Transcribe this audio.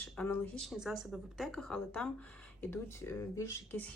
Аналогічні засоби в аптеках, але там ідуть більш якісь.